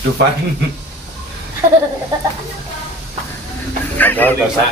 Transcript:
Dufan. Padahal.